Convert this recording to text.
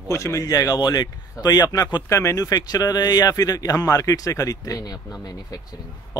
कुछ मिल जाएगा वॉलेट। तो ये अपना खुद का मैन्युफैक्चरर है या फिर हम मार्केट से खरीदते हैं? नहीं, अपना मैन्युफैक्चरिंग।